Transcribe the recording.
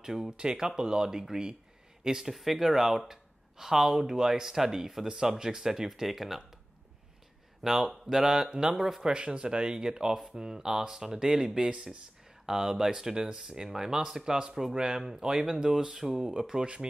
To take up a law degree is to figure out, how do I study for the subjects that you've taken up? Now, there are a number of questions that I get often asked on a daily basis by students in my masterclass program, or even those who approach me.